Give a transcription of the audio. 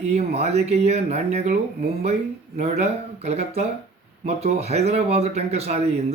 ಈ ಮಾಲಿಕೆಯ ನಾಣ್ಯಗಳು ಮುಂಬೈ, ನೋಯ್ಡಾ, ಕಲ್ಕತ್ತಾ ಮತ್ತು ಹೈದರಾಬಾದ್ ಟಂಕಸಾಲೆಯಿಂದ.